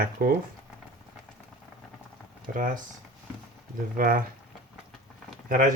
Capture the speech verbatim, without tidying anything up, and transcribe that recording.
Raz, dwa. Na razie.